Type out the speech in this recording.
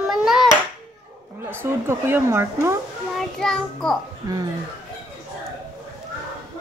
Wala sud ka, Kuya Mark, no? Marang ko.